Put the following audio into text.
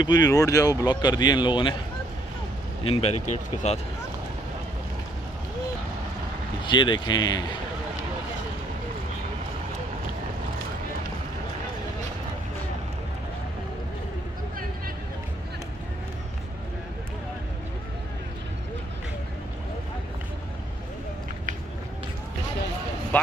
पूरी रोड जो है वो ब्लॉक कर दी है इन लोगों ने इन बैरिकेड्स के साथ। ये देखें।